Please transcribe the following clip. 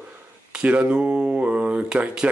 qui est l'anneau qui